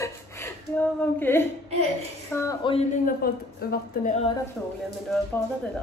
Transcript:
Ja, okej. Ja, och Jelina har fått vatten i örat förmodligen när du har badat idag.